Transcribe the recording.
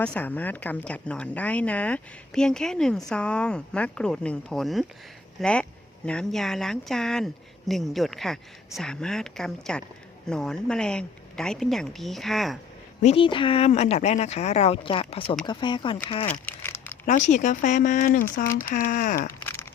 สามารถกำจัดหนอนได้นะ เพียงแค่1ซองมะกรูด1ผล และน้ำยาล้างจาน1หยดค่ะ สามารถกำจัดหนอนแมลงได้เป็นอย่างดีค่ะ วิธีทำอันดับแรกนะคะ เราจะผสมกาแฟก่อนค่ะ เราฉีกกาแฟมา1ซองค่ะ